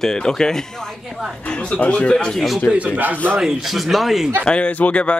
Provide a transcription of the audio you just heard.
It, okay? No, I can't lie. I'm joking. I'm joking. She's lying. She's lying. Anyways, we'll get back.